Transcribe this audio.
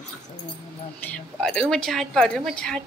Powder ma chait, powder ma chait.